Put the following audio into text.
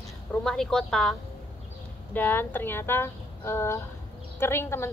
Rumah di kota. Dan ternyata kering teman.